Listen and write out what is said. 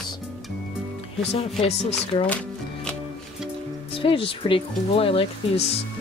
Here's that faceless girl. This page is pretty cool. I like these.